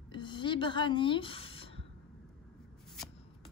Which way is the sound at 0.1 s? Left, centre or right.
Centre.